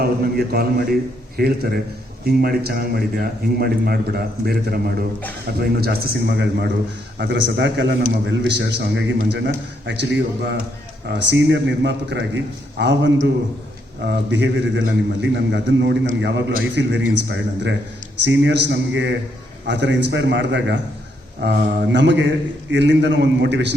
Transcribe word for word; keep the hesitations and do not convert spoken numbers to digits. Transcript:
ಅವ್ರು ನನಗೆ ಕಾಲ್ ಮಾಡಿ ಹೇಳ್ತಾರೆ, ಹಿಂಗೆ ಮಾಡಿ ಚೆನ್ನಾಗಿ ಮಾಡಿದ್ಯಾ, ಹಿಂಗೆ ಮಾಡಿದ್ ಮಾಡಬೇಡ, ಬೇರೆ ಥರ ಮಾಡು, ಅಥವಾ ಇನ್ನೂ ಜಾಸ್ತಿ ಸಿನಿಮಾಗಳು ಮಾಡು. ಆ ಥರ ಸದಾಕಾಲ ನಮ್ಮ ವೆಲ್ ವಿಷರ್ಸ್. ಹಂಗಾಗಿ ಮಂಜಣ್ಣ ಆ್ಯಕ್ಚುಲಿ ಒಬ್ಬ ಸೀನಿಯರ್ ನಿರ್ಮಾಪಕರಾಗಿ ಆ ಒಂದು ಬಿಹೇವಿಯರ್ ಇದೆಯಲ್ಲ ನಿಮ್ಮಲ್ಲಿ, ನನ್ಗೆ ಅದನ್ನು ನೋಡಿ ನಮ್ಗೆ ಯಾವಾಗಲೂ I feel very inspired. ಅಂದರೆ ಸೀನಿಯರ್ಸ್ ನಮಗೆ ಆ ಥರ ಇನ್ಸ್ಪೈರ್ ಮಾಡಿದಾಗ ನಮಗೆ ಎಲ್ಲಿಂದನೋ ಒಂದು ಮೋಟಿವೇಶನ್.